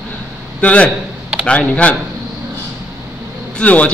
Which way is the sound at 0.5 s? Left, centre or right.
Centre.